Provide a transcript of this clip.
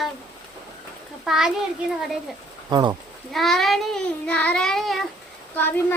പാല് മേടിക്കുന്ന കടയിൽ. ആണോ? നാരായണി കാപ്പി.